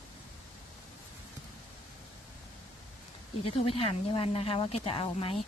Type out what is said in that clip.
เดี๋ยวจะโทรไปถามยายวันนะคะ ว่าแกจะเอาไหม